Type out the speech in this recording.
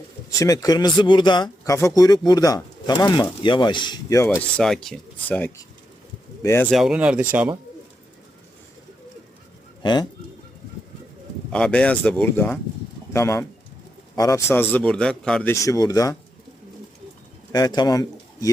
Şimdi kırmızı burada, kafa kuyruk burada. Tamam mı? Yavaş, yavaş, sakin, sakin. Beyaz yavru nerede Şaban? He? Aa, beyaz da burada. Tamam. Arap sazlı burada, kardeşi burada. He tamam.